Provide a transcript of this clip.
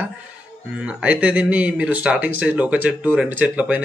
అయితే దీన్ని మీరు స్టార్టింగ్ స్టేజ్లో ఒక చెట్టు రెండు చెట్ల పైన.